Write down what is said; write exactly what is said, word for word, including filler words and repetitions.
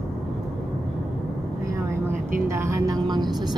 Ayan, may mga tindahan ng mga sasakyan.